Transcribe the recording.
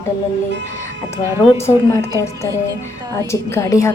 ಹೋಟೆಲಲ್ಲಿ ಅಥವಾ road side ಮಾಡ್ತಾ ಇರ್ತಾರೆ, ಚಿಕ್ಕ ಗಾಡಿ.